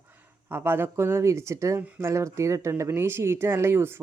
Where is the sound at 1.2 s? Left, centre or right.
Right.